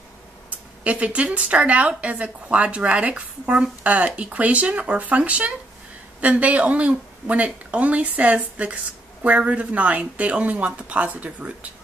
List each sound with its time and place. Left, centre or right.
0.8 s speech: centre